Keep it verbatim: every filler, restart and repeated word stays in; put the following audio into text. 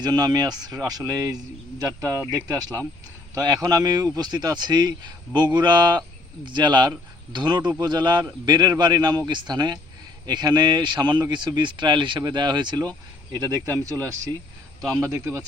এই জন্য আমি আস- আসলে এই জাতটা দেখতে আসলাম। তো এখন আমি উপস্থিত আছি বগুড়া জেলার ধুনট উপজেলার বেরের বাড়ি নামক স্থানে। এখানে সামান্য কিছু বীজ ট্রায়াল হিসেবে দেওয়া হয়েছিল, এটা দেখতে আমি চলে আসছি। তো আমরা দেখতে পাচ্ছি।